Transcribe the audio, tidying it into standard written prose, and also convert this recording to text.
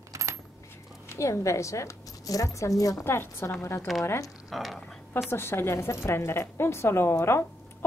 Io invece, grazie al mio terzo lavoratore, posso scegliere se prendere un solo oro.